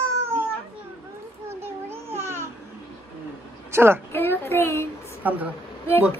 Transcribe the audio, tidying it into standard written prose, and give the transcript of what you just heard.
चला. Hello friends. थांब जरा. बोल.